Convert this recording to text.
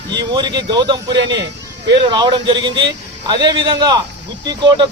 ఈ ఊరికి గౌతంపురి అని పేరు రావడం జరిగింది. అదేవిధంగా గుత్తికోట.